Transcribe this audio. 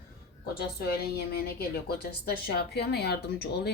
Kocası öğlen yemeğine geliyor. Kocası da şey yapıyor ama yardımcı oluyor.